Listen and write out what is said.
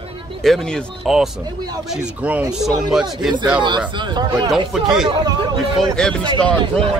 Ebony is awesome. She's grown so much in battle rap. But don't forget, before Ebony started growing,